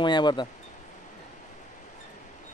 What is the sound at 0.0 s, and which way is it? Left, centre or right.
Speech, centre.